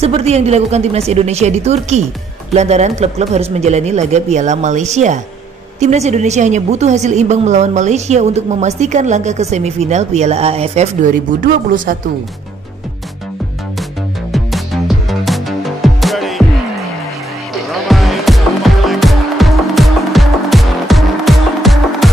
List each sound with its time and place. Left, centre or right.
0.0 s a woman's voice: right
14.3 s music: centre
17.8 s music: centre